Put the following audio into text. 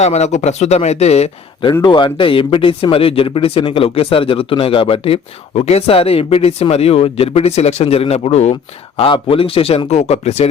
మనకు ప్రస్తుతం అయితే రెండు అంటే ఎంపీటీసీ మరియు జెడ్పీటీసీ ఎన్నికలు ఒకేసారి జరుగుతున్నాయి కాబట్టి ఒకేసారి ఎంపీటీసీ మరియు జెడ్పీటీసీ ఎలక్షన్ జరిగినప్పుడు ఆ పోలింగ్ స్టేషన్కు ఒక ప్రిసైడింగ్